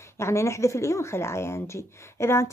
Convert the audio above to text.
يعني نحذف ال e ونخلي ing. إذا.